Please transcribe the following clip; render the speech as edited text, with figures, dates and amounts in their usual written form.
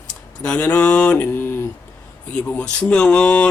그 다음에는 여기 보면 수명은.